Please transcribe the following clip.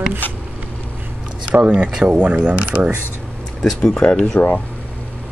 He's probably gonna kill one of them first. This blue crab is raw.